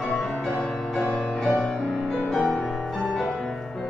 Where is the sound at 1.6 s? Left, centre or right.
Centre.